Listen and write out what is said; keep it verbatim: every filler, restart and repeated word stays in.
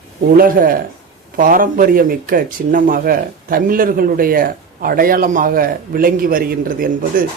உலக பாரம்பரியமிக்க சின்னமாக, தமிழர்களுடைய அடையாளமாக விளங்கி வருகின்றது என்பது.